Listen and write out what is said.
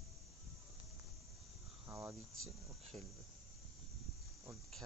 হাওয়া দিচ্ছে, ও খেলবে। ওর।